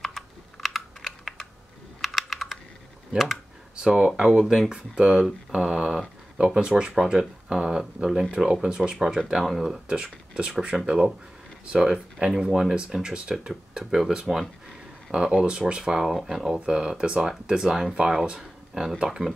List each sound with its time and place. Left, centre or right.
0.0 s computer keyboard: centre
1.0 s computer keyboard: centre
2.0 s computer keyboard: centre
3.7 s speech: centre
8.9 s speech: centre
9.8 s speech: centre
16.5 s speech: centre